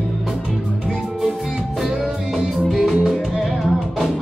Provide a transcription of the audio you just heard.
People keep telling me, yeah.